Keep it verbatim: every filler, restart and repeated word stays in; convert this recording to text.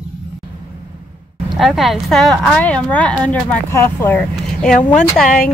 Okay, so I am right under my coupler, and one thing